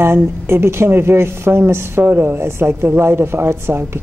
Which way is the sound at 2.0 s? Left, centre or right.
Right.